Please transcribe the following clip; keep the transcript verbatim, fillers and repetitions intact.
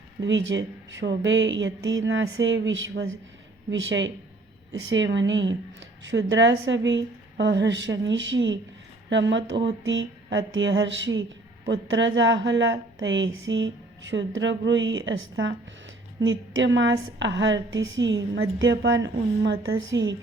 द्विज शोभे यती नासे विषय सेवने. शूद्रासवे अहर्निशी रमत होती अतिहर्षी. पुत्र जाहला तैसी शूद्रगृही असता. नित्य मांस आहरतीसी मद्यपान उन्मत्तसी.